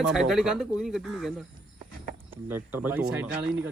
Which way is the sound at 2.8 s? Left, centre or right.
Centre.